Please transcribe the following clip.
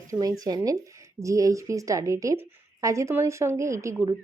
To my channel GHP Study Tip. আজকে তোমাদের সঙ্গে একটি গুরুত্ব।